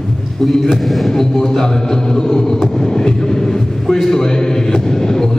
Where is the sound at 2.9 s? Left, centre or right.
Left.